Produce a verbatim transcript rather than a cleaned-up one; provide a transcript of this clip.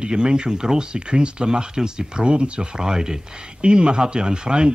Mensch und große Künstler machte uns die Proben zur Freude. Immer hatte er einen freien